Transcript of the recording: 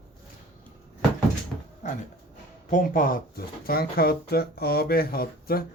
Yani pompa hattı, tank hattı, AB hattı.